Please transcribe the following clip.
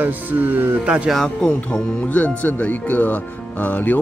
是大家共同认证的一个流。